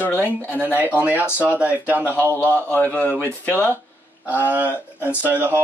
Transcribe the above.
Sort of thing, and then on the outside they've done the whole lot over with filler, and so the whole